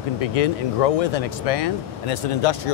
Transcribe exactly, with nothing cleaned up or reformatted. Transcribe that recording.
Can begin and grow with and expand, and it's an industrial.